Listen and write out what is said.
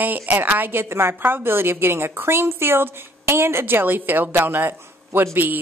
And I get that my probability of getting a cream-filled and a jelly-filled donut would be